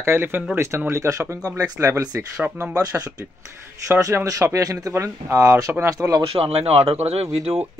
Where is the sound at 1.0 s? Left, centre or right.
Right.